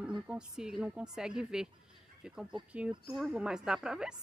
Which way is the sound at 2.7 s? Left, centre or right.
Centre.